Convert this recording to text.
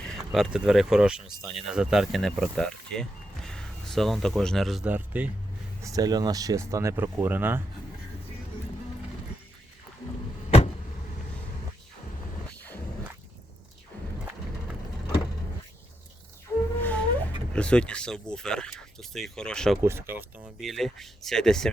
Карти дверей в хорошому стані, не затерті, не протерті. Салон також не роздертий. Стеля у нас чиста, не прокурена. Присутній сабвуфер. Тут стоїть хороша акустика в автомобілі. Це йде.